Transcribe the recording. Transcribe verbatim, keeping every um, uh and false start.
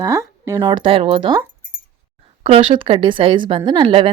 ನೀವು ನೋಡ್ತಾ ಇರ್ಬೋದು. ಕ್ರೋಶದ ಕಡ್ಡಿ ಸೈಜ್ ಬಂದು ನಾನು ಲೆವೆನ್.